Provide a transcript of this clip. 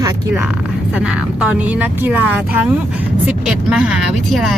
ค่ะกีฬาสนามตอนนี้นักกีฬาทั้ง 11 มหาวิทยาลัย